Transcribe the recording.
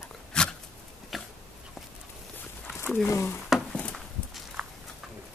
Joo.